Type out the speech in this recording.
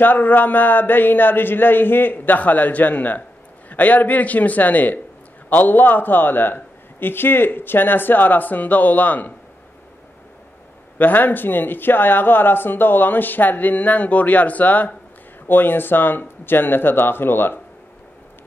Şərrə mə beynə ricleyhi dəxələl cənnə. Əgər bir kimsəni Allah Teala iki çənəsi arasında olan və həmçinin iki ayağı arasında olanın şərrindən qoruyarsa, o insan cənnətə daxil olar.